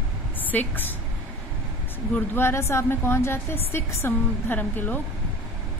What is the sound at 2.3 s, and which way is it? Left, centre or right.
A woman's voice, left.